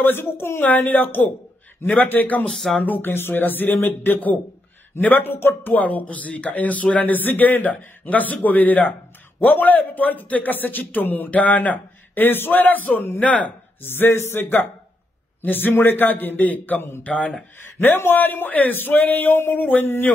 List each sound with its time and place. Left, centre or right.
0.0 s a man's voice: left
2.5 s music: centre
2.8 s speech: left
13.7 s a man's voice: left
17.7 s speech: left